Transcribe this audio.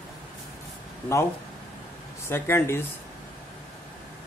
Now second is